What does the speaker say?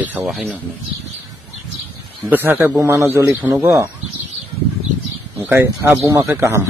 Sao haino hwnwi. Bwsa khe bumano joli phunugo, hwnkhe a buma khe kaham.